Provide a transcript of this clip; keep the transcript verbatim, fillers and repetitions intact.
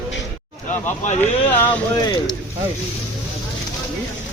બાપા એ આમ હોય.